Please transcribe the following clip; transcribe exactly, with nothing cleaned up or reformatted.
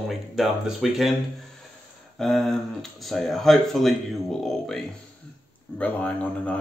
Week, um, this weekend. Um, so yeah, hopefully you will all be relying on an